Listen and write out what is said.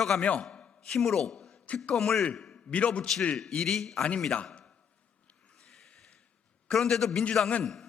가며 힘으로 특검을 밀어붙일 일이 아닙니다. 그런데도 민주당은